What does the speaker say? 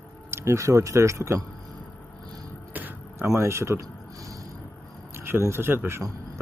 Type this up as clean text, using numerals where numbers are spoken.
І всього 4 штуки. А в мене ще тут ще один сусід прийшов.